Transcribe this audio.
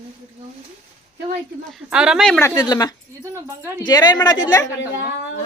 ಅವ್ರಮ್ಮ ಏನ್ ಮಾಡಾಕ್ತಿದ್ಲಮ್ಮ? ಜೇರ ಏನ್ ಮಾಡತ್ತಿದ್ಲ?